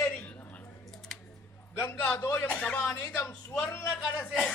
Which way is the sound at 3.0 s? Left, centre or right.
Left.